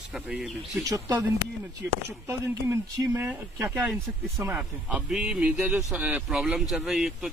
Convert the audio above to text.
कर रही है मिर्ची। 75 दिन की मिर्ची है। 75 दिन की मिर्ची में क्या क्या इंसेक्ट इस समय आते हैं? अभी मेजर जो प्रॉब्लम चल रही है, एक तो।